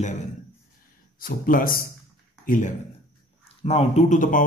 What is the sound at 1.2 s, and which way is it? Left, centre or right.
Speech, left.